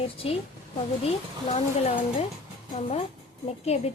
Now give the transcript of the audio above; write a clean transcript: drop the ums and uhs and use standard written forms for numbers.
பயிற்சி பகுதி 4 வந்து நம்ம நெக்கு எப்படி.